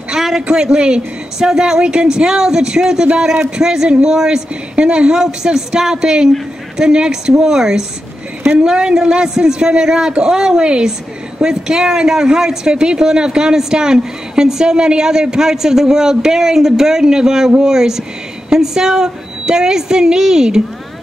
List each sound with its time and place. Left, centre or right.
0.1 s a sound: centre
0.5 s speech: centre
3.6 s speech: centre